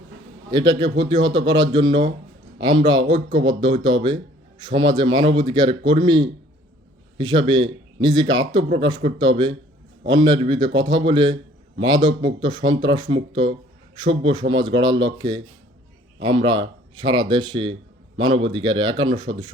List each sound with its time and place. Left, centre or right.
0.5 s speech: centre
7.5 s a man's voice: right
8.0 s a man's voice: centre